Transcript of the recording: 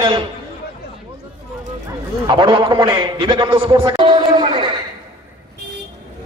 আবারও আক্রমণে বিবেকানন্দ স্পোর্টস।